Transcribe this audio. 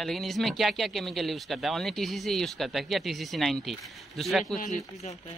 लेकिन इसमें क्या क्या केमिकल यूज़ करता है? Only TCC use करता है क्या? TCC 90, दूसरा कुछ?